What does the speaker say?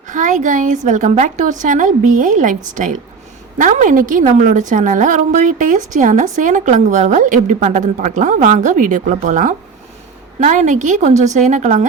Hi guys, welcome back to our channel BI Lifestyle. நாம் இன்றைக்கி நம்மளோட சேனலை ரொம்பவே டேஸ்டியான சேனக்கிழங்கு வறுவல் எப்படி பண்ணுறதுன்னு பார்க்கலாம். வாங்க வீடியோக்குள்ளே போகலாம். நான் இன்றைக்கி கொஞ்சம் சேனக்கிழங்கு